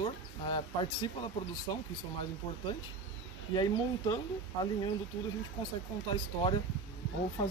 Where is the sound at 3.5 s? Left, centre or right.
Centre.